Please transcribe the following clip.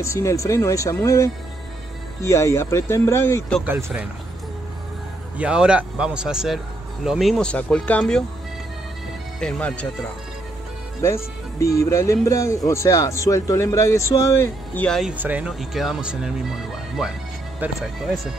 Sin el freno ella mueve y ahí aprieta embrague y toca el freno. Y ahora vamos a hacer lo mismo, saco el cambio, en marcha atrás. ¿Ves? Vibra el embrague, o sea, suelto el embrague suave y ahí freno y quedamos en el mismo lugar. Bueno, perfecto, ese es.